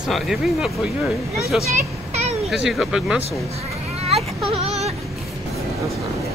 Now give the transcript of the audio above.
It's not heavy, not for you. It's just because you've got big muscles. I can't. That's not.